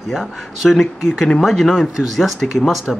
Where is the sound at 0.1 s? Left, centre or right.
Centre.